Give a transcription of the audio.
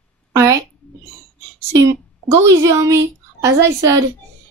Alright, so go easy on me. As I said,